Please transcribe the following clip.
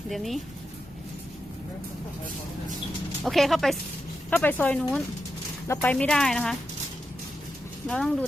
เดี๋ยวนี้ โอเคเข้าไปซอยนู้น เราไปไม่ได้นะคะ เราต้องดู